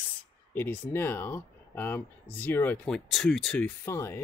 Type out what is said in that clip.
It is now 0.225.